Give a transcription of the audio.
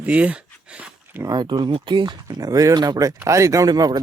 દઈએ. આ ઢોલ મૂકી અને હવે આપણે આરી ગામડીમાં આપણે.